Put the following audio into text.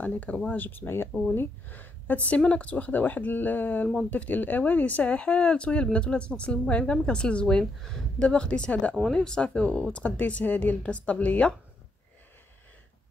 كروا جبت معايا اوني. هاد السيمانة كنت واخده واحد المنظف ديال الاواني، ساعة حالته يا البنات، ولا تنغسل المواعين كاع ما كنغسل زوين. دابا خديت هذا اوني وصافي، وتقديت هذه البنات الطبلية.